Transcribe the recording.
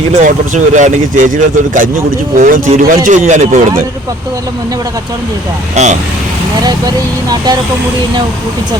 Autorickshaw വരികയാണെങ്കിൽ ചേച്ചിയുടെ അടുത്ത് ഒരു കഞ്ഞി കുടിച്ച് പോകാൻ തീരുമാനിച്ചു കഴിഞ്ഞാൽ ഞാനിപ്പോൾ ഇവിടുന്ന്. ഞാനൊരു 10 കൊല്ലം മുന്നേ ഇവിടെ കച്ചവടം ചെയ്താ. അന്നേരം ഇവര് ഈ നാട്ടുകാരൊക്കെ കൂടി എന്നെ പൂട്ടിച്ചതാ.